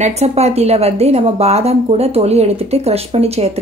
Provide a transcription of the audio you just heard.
Nut சப்பாத்தியில் வந்து நம்ம பாதாம் கூட தொலி எடுத்துட்டு க்ரஷ் பண்ணி சேர்த்து.